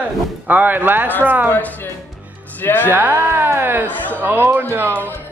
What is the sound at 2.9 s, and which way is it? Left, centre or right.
Speech, right.